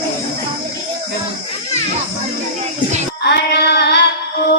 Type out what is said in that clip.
Arahappo.